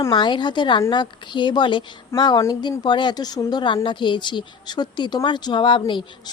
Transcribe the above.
মায়ের হাতে রান্না খেয়ে বলে, মা অনেকদিন পরে এত সুন্দর রান্না খেয়েছি, সত্যি তোমার জবাব নেই।